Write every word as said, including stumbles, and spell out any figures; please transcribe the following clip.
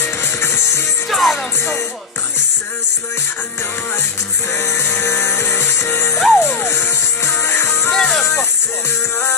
God, that was so close. Woo! Man, that was fucking close.